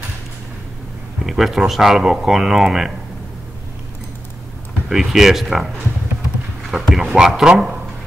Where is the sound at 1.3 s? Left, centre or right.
Centre.